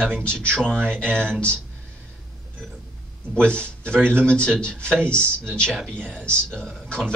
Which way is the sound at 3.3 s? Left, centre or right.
Left.